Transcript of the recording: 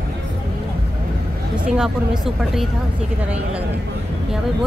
जो सिंगापुर में super tree था उसी की तरह ये लग रहा है। यहाँ पे बहुत।